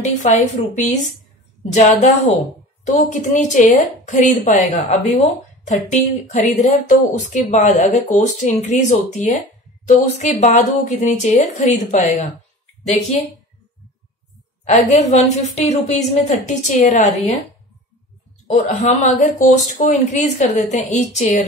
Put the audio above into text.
25 rupees ज्यादा हो तो वो कितनी चेयर खरीद पाएगा। अभी वो 30 खरीद रहा है, तो उसके बाद अगर कॉस्ट इंक्रीज होती है तो उसके बाद वो कितनी चेयर खरीद पाएगा। देखिए, अगर 150 रुपीज में 30 चेयर आ रही है और हम अगर कॉस्ट को इंक्रीज कर देते हैं ईच चेयर।